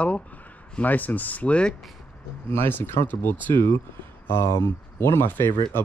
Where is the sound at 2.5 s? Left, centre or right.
Left.